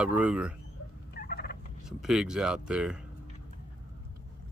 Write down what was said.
Ruger. Some pigs out there.